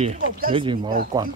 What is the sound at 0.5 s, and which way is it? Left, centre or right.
Speech, centre.